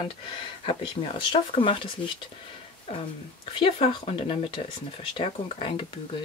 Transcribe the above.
Habe ich mir aus Stoff gemacht. Das liegt vierfach und in der Mitte ist eine Verstärkung eingebügelt.